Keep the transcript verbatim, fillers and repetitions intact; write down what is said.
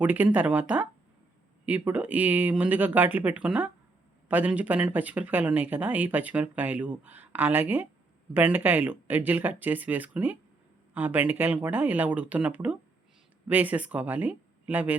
ఉడికిన తర్వాత ఇప్పుడు ఈ ముందుగా ఘాట్లు పెట్టుకున్న పది నుంచి పన్నెండు పచ్చిమిరపకాయలు ఉన్నాయి కదా, ఈ పచ్చిమిరపకాయలు అలాగే బెండకాయలు ఎడ్జిలు కట్ చేసి వేసుకుని ఆ బెండకాయలను కూడా ఇలా ఉడుకుతున్నప్పుడు వేసేసుకోవాలి. ఇలా.